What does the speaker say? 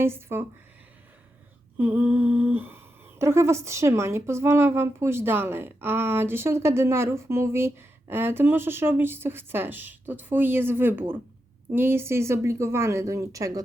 Trochę was trzyma, nie pozwala wam pójść dalej. A dziesiątka denarów mówi, ty możesz robić, co chcesz, to twój jest wybór. Nie jesteś zobligowany do niczego.